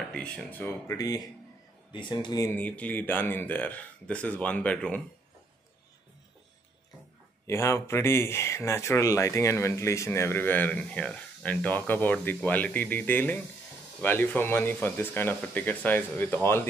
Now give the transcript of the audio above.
Partition. So pretty decently, neatly done in there. This is one bedroom. You have pretty natural lighting and ventilation everywhere in here. And talk about the quality detailing, value for money for this kind of a ticket size with all the